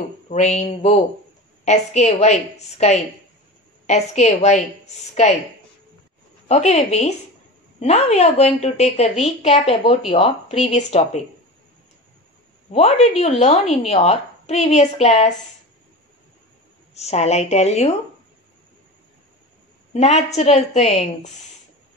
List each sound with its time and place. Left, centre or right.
0.3 s a woman's voice: left
6.5 s a woman's voice: left
12.7 s a woman's voice: left
16.9 s a woman's voice: left
19.9 s a woman's voice: left